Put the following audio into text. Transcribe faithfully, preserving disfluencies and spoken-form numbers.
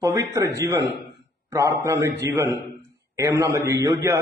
પવિત્ર જીવન, પ્રાર્થનામય જીવન એમનામાં જે યોજ્યા.